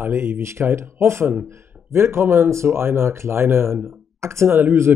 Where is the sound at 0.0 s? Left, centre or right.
Right.